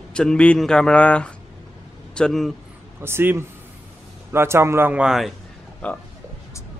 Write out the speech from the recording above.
Chân pin camera, chân sim, loa trong loa ngoài.